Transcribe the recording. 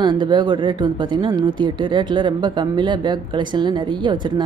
அந்த பேக்கோட ரேட் வந்து பார்த்திங்கன்னா 108. ரேட்டில் ரொம்ப கம்மியில் பேக் கலெக்ஷனில் நிறைய வச்சுருந்தாங்க.